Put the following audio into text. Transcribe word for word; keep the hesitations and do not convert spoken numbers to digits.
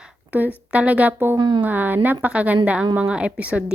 Talaga pong uh, napakaganda ang mga episode.